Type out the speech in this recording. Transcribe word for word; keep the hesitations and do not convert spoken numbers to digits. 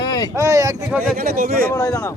এই একদিক। এখানে গভীর। দাঁড়াও।